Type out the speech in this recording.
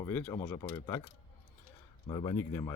Powiedzieć? O, może powiem tak? No chyba nikt nie ma.